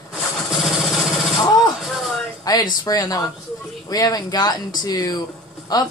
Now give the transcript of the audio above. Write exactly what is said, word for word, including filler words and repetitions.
Oh! I had to spray on that one. We haven't gotten to up.